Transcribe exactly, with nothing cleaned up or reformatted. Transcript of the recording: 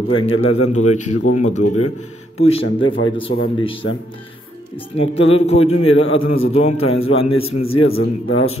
Bu engellerden dolayı çocuk olmadığı oluyor. Bu işlemde faydası olan bir işlem. Noktaları koyduğum yere adınızı, doğum tarihinizi ve anne isminizi yazın. Daha sonra